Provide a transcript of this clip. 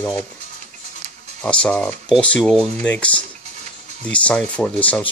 Up as a possible next design for the Samsung.